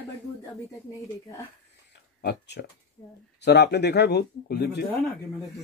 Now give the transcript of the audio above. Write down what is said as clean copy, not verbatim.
But भूत अभी तक नहीं देखा। अच्छा सर, आपने देखा है भूत कुलदीप जी? बताया ना कि मैंने।